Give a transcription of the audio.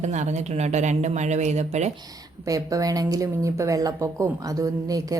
നിറഞ്ഞിട്ടുണ്ട് കേട്ടോ, രണ്ട് മഴ പെയ്തപ്പോഴേ. അപ്പോൾ എപ്പോൾ വേണമെങ്കിലും ഇനിയിപ്പോൾ വെള്ളപ്പൊക്കവും അതിന്റെയൊക്കെ.